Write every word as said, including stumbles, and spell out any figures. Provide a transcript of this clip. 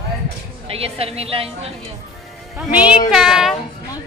ये शर्मिला। मीका।